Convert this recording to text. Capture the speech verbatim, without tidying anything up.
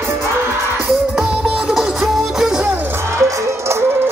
Damadımız çok güzel.